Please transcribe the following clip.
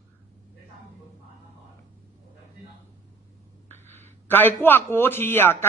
改挂国旗呀。